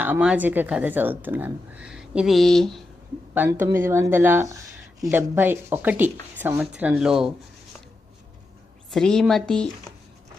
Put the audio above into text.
సామాజిక కథ చదువుతున్నాను. ఇది 1971 సంవత్సరంలో శ్రీమతి.